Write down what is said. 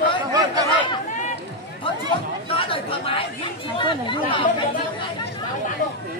Thấp xuống, cho đẩy thoải mái.